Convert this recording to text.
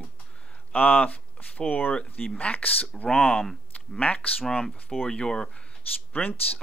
For the MAXROM for your Sprint.